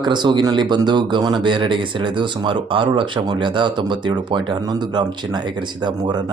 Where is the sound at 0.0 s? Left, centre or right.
Centre.